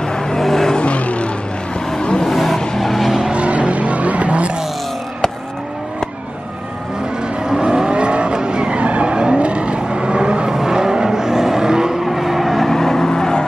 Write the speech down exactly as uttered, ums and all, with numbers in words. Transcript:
(no speech)